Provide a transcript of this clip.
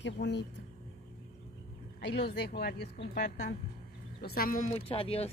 Qué bonito. Ahí los dejo, adiós, compartan. Los amo mucho, adiós.